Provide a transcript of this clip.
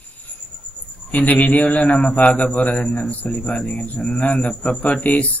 இந்த வீடியோவில் நம்ம பார்க்க போகிறது என்னன்னு சொல்லி பார்த்தீங்கன்னு சொன்னால், இந்த ப்ராப்பர்ட்டிஸ்.